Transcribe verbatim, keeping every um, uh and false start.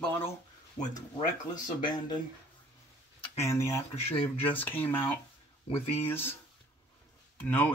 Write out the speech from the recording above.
Bottle with reckless abandon, and the aftershave just came out with ease. No.